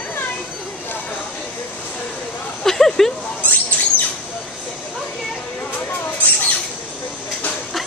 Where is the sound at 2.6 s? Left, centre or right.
Centre.